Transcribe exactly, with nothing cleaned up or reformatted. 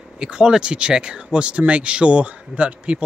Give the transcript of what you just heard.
Equality check was to make sure that people